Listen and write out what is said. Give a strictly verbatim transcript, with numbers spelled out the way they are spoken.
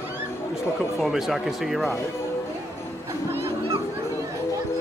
Just look up for me so I can see you right.